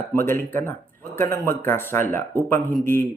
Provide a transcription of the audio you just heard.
At magaling ka na. Huwag ka nang magkasala upang hindi